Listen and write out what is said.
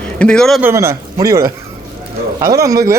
இந்த இதோட என்ன முடியோட அதோட இருக்குது.